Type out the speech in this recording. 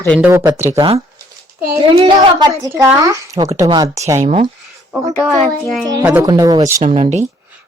రెండవ పత్రిక. రెండవ పత్రిక. 1వ అధ్యాయము. 1వ అధ్యాయం. 11వ వచనం నుండి.